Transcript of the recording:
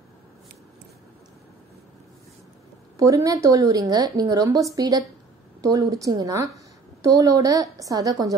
பொறுமையாக தோல் உரிங்க. நீங்கள் ரொம்ப ஸ்பீடாக தோல் உரிச்சிங்கன்னா தோலோட சதை கொஞ்சம்.